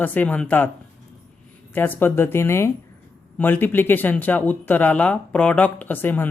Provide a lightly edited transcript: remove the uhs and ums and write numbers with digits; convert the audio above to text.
असे म्हणतात. त्याच पद्धतीने मल्टिप्लिकेशनच्या उत्तराला प्रॉडक्ट असे म्हणतात.